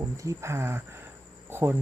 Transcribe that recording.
มที่พา คน